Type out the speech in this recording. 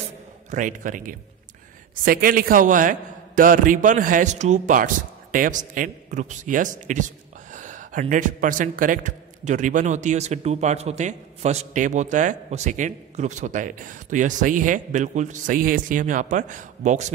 Right करेंगे। Second लिखा हुआ है the ribbon has two parts, tabs and groups. Yes, it is 100% correct. जो रिबन होती है उसके टू पार्ट्स होते हैं, फर्स्ट टैब होता है और सेकेंड ग्रुप्स होता है। तो यह सही है, बिल्कुल सही है, इसलिए हम यहाँ पर बॉक्स।